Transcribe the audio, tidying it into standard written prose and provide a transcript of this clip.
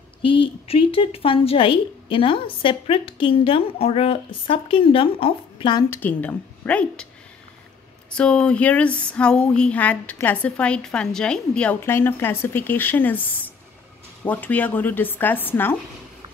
He treated fungi in a separate kingdom or a subkingdom of plant kingdom, right? So here is how he had classified fungi. The outline of classification is what we are going to discuss now.